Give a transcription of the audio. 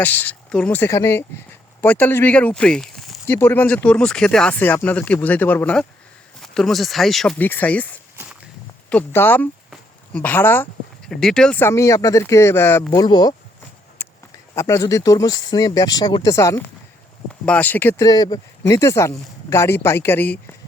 তরমুজ এখানে 45 বিঘার উপরে কি পরিমাণ যে তরমুজ খেতে আছে আপনাদেরকে বুঝাইতে পারবো না। তরমুজের সাইজ সব বিগ সাইজ। তো দাম, ভাড়া, ডিটেলস আমি আপনাদেরকে বলবো। আপনারা যদি তরমুজ নিয়ে ব্যবসা করতে চান বা সেক্ষেত্রে নিতে চান গাড়ি পাইকারি।